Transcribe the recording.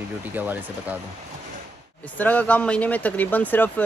Duty के हवाले से बता दूँ। इस तरह का काम महीने में तकरीबन सिर्फ